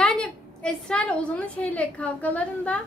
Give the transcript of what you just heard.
Yani Esra ile Ozan'ın şeyle kavgalarında.